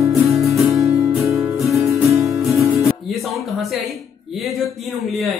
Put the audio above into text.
ये साउंड कहां से आई? ये जो तीन उंगलियां हैं।